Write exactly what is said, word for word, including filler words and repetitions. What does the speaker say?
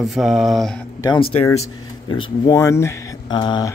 Uh, downstairs, there's one uh,